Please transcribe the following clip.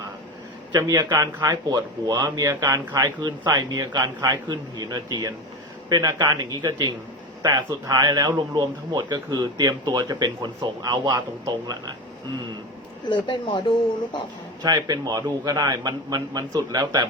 จะมีอาการคล้ายปวดหัว มีอาการคล้ายคลื่นไส้มีอาการคล้ายคลื่นหีนอาเจียน เป็นอาการอย่างนี้ก็จริง แต่สุดท้ายแล้วรวมๆทั้งหมดก็คือเตรียมตัวจะเป็นคนส่งเอาว่าตรงๆแล้วนะ หรือเป็นหมอดูหรือเปล่าคะ ใช่เป็นหมอดูก็ได้ มันสุดแล้วแต่